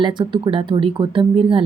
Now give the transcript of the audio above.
आल्याचा तुकडा, थोडी कोथिंबीर घाला.